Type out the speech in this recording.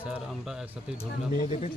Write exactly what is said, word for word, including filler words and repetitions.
Sir, আমরা একসাথেই ঢুকলাম। মেয়ে দেখেছে।